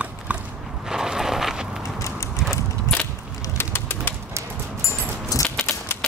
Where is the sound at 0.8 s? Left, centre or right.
Centre.